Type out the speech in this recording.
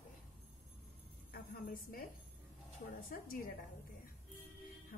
अब हम इसमें थोड़ा सा जीरा डालते हैं।